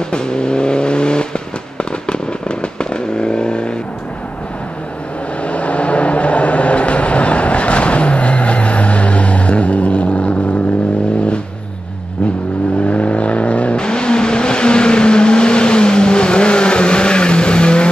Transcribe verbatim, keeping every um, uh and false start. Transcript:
(no speech)